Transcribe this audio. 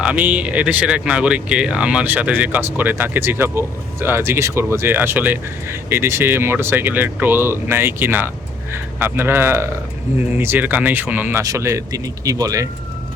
আমি এদেশের এক নাগরিককে, আমার সাথে যে কাজ করে তাকে জিজ্ঞেস করব যে আসলে এদেশে মোটরসাইকেলের টোল নেয় কি না। আপনারা নিজের কানেই শুনুন আসলে তিনি কি বলে।